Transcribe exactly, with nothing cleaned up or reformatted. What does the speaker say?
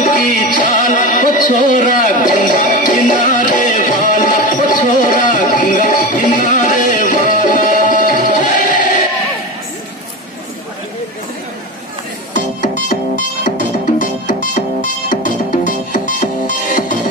की चाल, ओ छोरा गंगा किनारे वाला, ओ छोरा गंगा किनारे वाला।